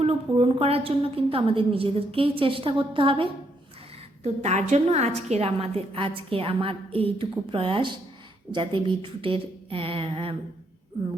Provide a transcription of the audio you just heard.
পূরণ করার জন্য কিন্তু আমাদের নিজেদেরকেই চেষ্টা করতে হবে। তো তার জন্য আজকে আমার এইটুকু প্রয়াস, যাতে বিটরুটের।